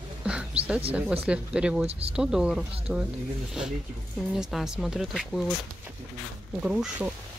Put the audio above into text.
Представляете, если в переводе 100 долларов стоит. Не знаю, смотрю такую вот грушу.